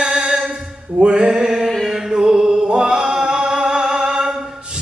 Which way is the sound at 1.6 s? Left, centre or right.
Centre.